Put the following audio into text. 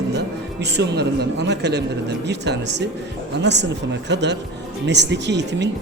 Misyonlarından, ana kalemlerinden bir tanesi ana sınıfına kadar mesleki eğitimin.